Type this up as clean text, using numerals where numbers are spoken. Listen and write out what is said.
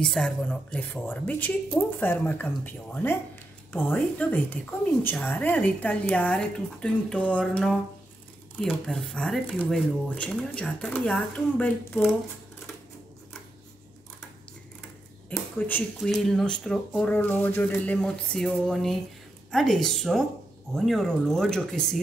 Vi servono le forbici, un fermacampione, poi dovete cominciare a ritagliare tutto intorno. Io per fare più veloce ne ho già tagliato un bel po'. Eccoci qui il nostro orologio delle emozioni. Adesso ogni orologio che si